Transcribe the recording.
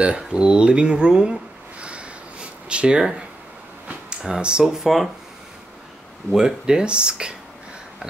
The living room, chair, sofa, work desk, and